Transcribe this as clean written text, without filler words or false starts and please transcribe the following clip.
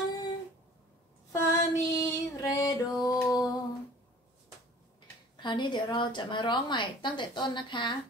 ฟามีเรโด คราวนี้เดี๋ยวเราจะมาร้องใหม่ตั้งแต่ต้นนะคะ